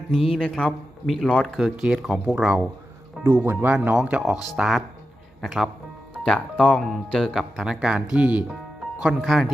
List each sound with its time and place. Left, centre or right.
0.1 s speech: centre
1.0 s speech: centre
3.2 s speech: right
3.8 s speech: centre
4.5 s speech: centre
6.2 s speech: centre
7.5 s speech: centre
9.2 s speech: centre